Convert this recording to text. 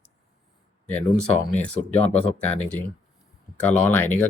เนี่ยรุ่น2เนี่ยสุดยอดประสบการณ์จริงๆ ก็ล้อไหลนี่ก็